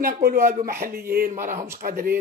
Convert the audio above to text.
نقولوا هادو محليين ما راهمش قادرين.